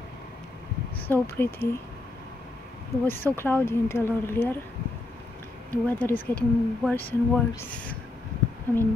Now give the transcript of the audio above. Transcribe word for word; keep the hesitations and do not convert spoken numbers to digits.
So pretty. It was so cloudy until earlier. The weather is getting worse and worse. I mean,